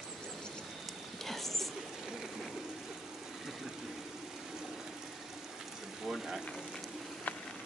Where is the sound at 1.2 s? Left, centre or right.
Centre.